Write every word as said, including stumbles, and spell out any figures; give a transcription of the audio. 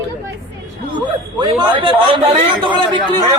বারো তারিখ মে।